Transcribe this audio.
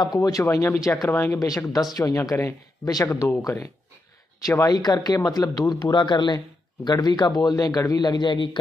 आपको वो चवाइयाँ भी चेक करवाएंगे, बेशक 10 चवाइयाँ करें, बेशक 2 करें। चवाई करके मतलब दूध पूरा कर लें, गड़वी का बोल दें, गड़वी लग जाएगी।